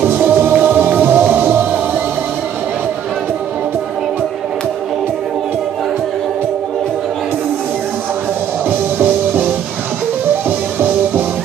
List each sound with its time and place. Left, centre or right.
0.0 s music: right
8.6 s music: right